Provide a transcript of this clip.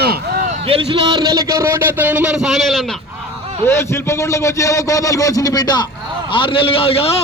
గెలిచిన 6 నెలలకే రోడ్డు ఎత్తాడు మన సామేలన్న. ఓ శిల్పగుండ్లకు వచ్చి ఏమో కోతలకు వచ్చింది బిడ్డ. 6 నెలలు కాదుగా.